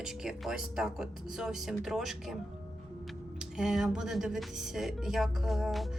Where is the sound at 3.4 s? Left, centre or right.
Centre.